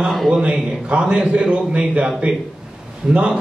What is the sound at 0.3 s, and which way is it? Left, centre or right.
A man's voice, right.